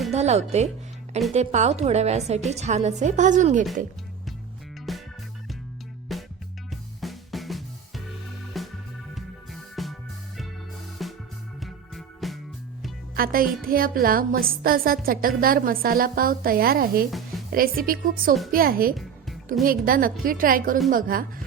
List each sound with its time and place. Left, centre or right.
0.1 s speech: right
4.9 s music: centre
6.1 s music: centre
11.0 s music: centre
13.1 s music: right
13.6 s a woman's voice: right
17.1 s a woman's voice: centre
17.5 s a woman's voice: right